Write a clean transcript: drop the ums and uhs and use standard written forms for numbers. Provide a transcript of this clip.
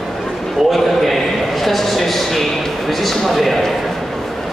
大分県日田市出身、藤島部屋。